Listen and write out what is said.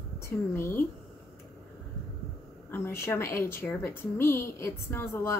To me, I'm going to show my age here, but to me, it smells a lot